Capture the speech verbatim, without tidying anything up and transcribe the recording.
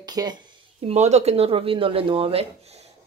In modo che non rovino le nuove.